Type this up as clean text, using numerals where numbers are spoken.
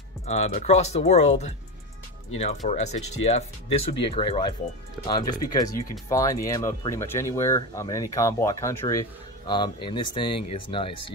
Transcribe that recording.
Across the world, you know, for SHTF, this would be a great rifle. Just because you can find the ammo pretty much anywhere, in any comm block country, and this thing is nice.